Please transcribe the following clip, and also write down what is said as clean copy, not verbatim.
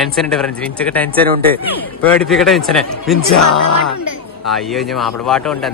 Tension ഉണ്ട് friends, മിഞ്ചൊക്കെ tension ഉണ്ട്, പേടിപ്പിക്കട്ടെ മിഞ്ചനെ. മിഞ്ചാ അയ്യോ, ഇനി മാപ്പിള പാട്ടുണ്ട്.